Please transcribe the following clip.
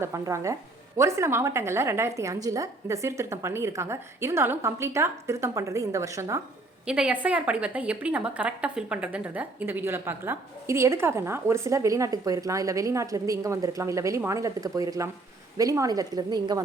அதை பண்ணுறாங்க. ஒரு சில மாவட்டங்களில் 2005 இந்த சீர்திருத்தம் பண்ணியிருக்காங்க. இருந்தாலும் கம்ப்ளீட்டாக திருத்தம் பண்ணுறது இந்த வருஷம் தான். இந்த எஸ்ஐஆர் படிவத்தை எப்படி நம்ம கரெக்டாக ஃபில் பண்ணுறதுன்றதை இந்த வீடியோவில் பார்க்கலாம். இது எதுக்காகனா, ஒரு சிலர் வெளிநாட்டுக்கு போயிருக்கலாம், இல்லை வெளிநாட்டிலிருந்து இங்கே வந்திருக்கலாம், இல்லை வெளி மாநிலத்துக்கு போயிருக்கலாம், வெளி மாநிலத்திலிருந்து இங்கே.